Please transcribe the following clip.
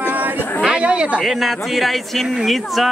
ए नाचिराइछिन्।